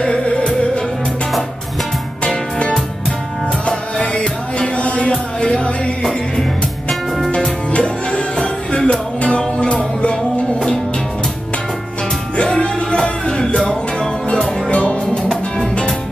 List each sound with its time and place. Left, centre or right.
0.0 s music: left
3.6 s music: left
7.2 s music: left
12.4 s music: centre
14.7 s music: left